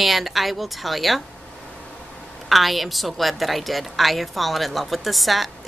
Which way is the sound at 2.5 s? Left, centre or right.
Centre.